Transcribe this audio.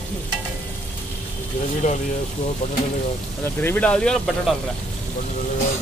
Gravy डाली है, उसको बटर डलेगा। अच्छा, ग्रेवी डाल दी और बटर डाल रहा है। बटर डलेगा।